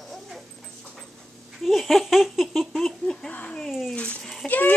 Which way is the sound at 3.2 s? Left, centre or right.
Left.